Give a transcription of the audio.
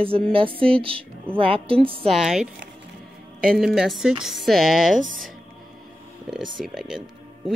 There's a message wrapped inside, and the message says, let's see if I can.